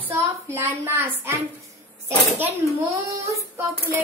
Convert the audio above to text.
Of landmass and second most popular.